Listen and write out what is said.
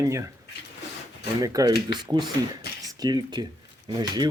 Уникаю дискусій, скільки ножів.